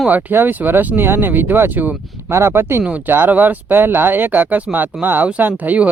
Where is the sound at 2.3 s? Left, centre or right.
Right.